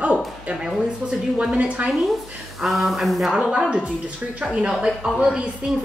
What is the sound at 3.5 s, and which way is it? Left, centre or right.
Speech, centre.